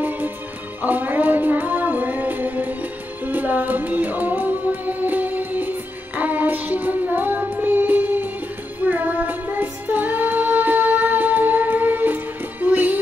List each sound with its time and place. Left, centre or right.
0.8 s music: right
8.8 s child singing: right